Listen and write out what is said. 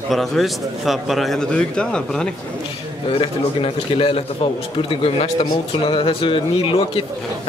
Bara þú veist, það bara hérna dugði ekki í dag, það er bara þannig. Rétt í lokin er kannski leiðilegt að fá spurningu um næsta mót svona þegar þessu er nýlokið.